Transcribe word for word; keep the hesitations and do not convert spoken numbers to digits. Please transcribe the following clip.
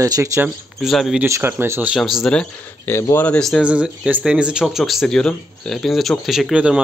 Çekeceğim. Güzel bir video çıkartmaya çalışacağım sizlere. E, bu ara desteğinizi, desteğinizi çok çok hissediyorum. E, hepinize çok teşekkür ederim.